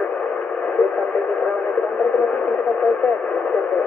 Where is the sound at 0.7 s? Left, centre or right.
Left.